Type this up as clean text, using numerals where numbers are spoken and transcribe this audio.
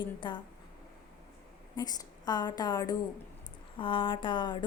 ఇంత. నెక్స్ట్ ఆటాడు, ఆటాడు.